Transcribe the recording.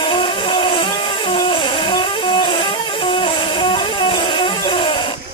(no speech)